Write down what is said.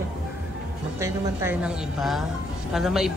Magtayo naman tayo ng iba para maiba.